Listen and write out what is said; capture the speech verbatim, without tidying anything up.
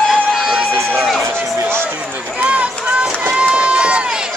What did we learn? That's going to be a student of the game.